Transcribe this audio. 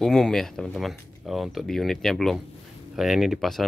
Umum ya teman-teman. Kalau untuk di unitnya belum. Saya ini dipasang.